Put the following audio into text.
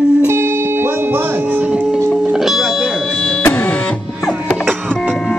What? You right there.